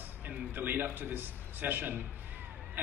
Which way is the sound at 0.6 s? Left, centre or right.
Right.